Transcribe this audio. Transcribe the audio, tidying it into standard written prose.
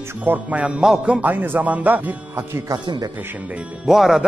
Korkmayan Malcolm aynı zamanda bir hakikatin de peşindeydi. Bu arada